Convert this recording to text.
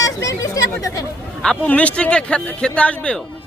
আপু মিষ্টিকে খেতে আসবে।